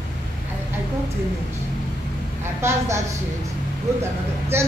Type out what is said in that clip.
I got energy. I pass that shed, go to another. Then.